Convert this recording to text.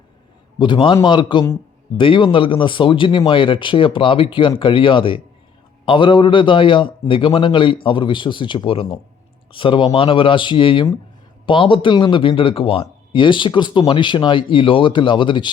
ബുദ്ധിമാന്മാർക്കും ദൈവം നൽകുന്ന സൗജന്യമായ രക്ഷയെ പ്രാപിക്കുവാൻ കഴിയാതെ അവരവരുടേതായ നിഗമനങ്ങളിൽ അവർ വിശ്വസിച്ചു പോരുന്നു. സർവമാനവരാശിയെയും പാപത്തിൽ നിന്ന് വീണ്ടെടുക്കുവാൻ യേശുക്രിസ്തു മനുഷ്യനായി ഈ ലോകത്തിൽ അവതരിച്ച്.